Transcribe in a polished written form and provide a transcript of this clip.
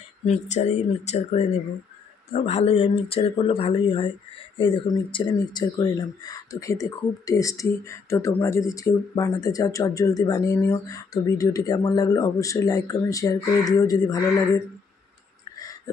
মিক্সচারেই mixture করে নেব। তো ভালোই হয়, মিক্সচারে করলে ভালোই হয়। এই দেখো মিক্সচারে মিক্সচার করে নিলাম। তো খেতে খুব টেস্টি। তো তোমরা যদি কেউ বানাতে চাও চটজলদি বানিয়ে নিও। তো ভিডিওটি কেমন লাগলো অবশ্যই like comment share করে দিও যদি ভালো লাগে।